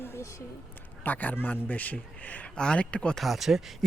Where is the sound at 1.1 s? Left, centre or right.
Left.